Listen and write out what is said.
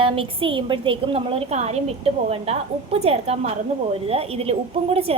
Mix ചെയ്യുമ്പോഴത്തേക്കും നമ്മളൊരു കാര്യം വിട്ടു പോകണ്ട, ഉപ്പ് ചേർക്കാൻ മറന്നു പോകരുത്. ഇതിൽ ഉപ്പും കൂടെ.